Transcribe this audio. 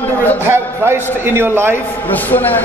To have Christ in your life? ക്രിസ്തുവിനെ.